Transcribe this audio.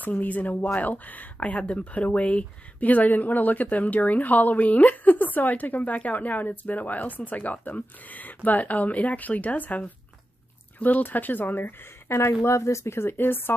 Seen these in a while. I had them put away because I didn't want to look at them during Halloween, so I took them back out now, and it's been a while since I got them. But it actually does have little touches on there, and I love this because it is soft.